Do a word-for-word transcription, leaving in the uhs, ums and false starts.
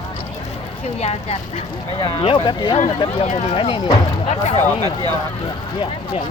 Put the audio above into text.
คิวยาวจัด ไม่ยาว เดี๋ยวแป๊บเดียวนะแป๊บเดียวนี่ไงนี่นี่ แป๊บเดียวแป๊บเดียวครับ เนี่ยเนี่ยเนี่ย.